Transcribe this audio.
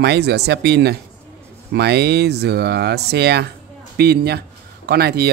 Máy rửa xe pin này, máy rửa xe pin nhá. Con này thì.